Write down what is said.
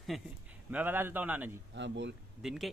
मैं बता देता हूँ नाना जी। हाँ बोल। दिन के।